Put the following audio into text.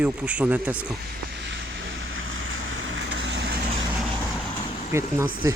Opuszczone Tesco. 15.